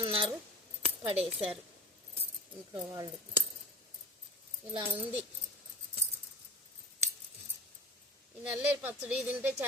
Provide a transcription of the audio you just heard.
అన్నారు, పడేశారు ఇంట్లో వాళ్ళు. ఇలా ఉంది ఈ నల్లేరు పచ్చడి. తింటే.